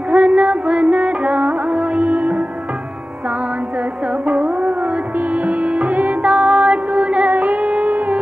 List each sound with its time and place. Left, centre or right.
0.1 s music: right
4.1 s music: right